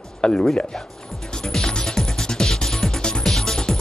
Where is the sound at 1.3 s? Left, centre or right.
Centre.